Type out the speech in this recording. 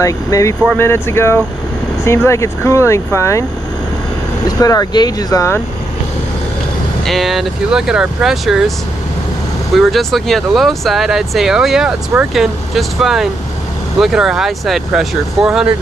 Like maybe 4 minutes ago. Seems like it's cooling fine. Just put our gauges on. And if you look at our pressures, if we were just looking at the low side, I'd say, oh yeah, it's working just fine. Look at our high side pressure, 400.